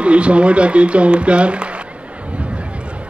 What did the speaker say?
এই সময়টাকে চমৎকার।